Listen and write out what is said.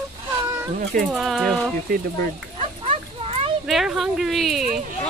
Okay. Wow. You feed the bird. They're hungry.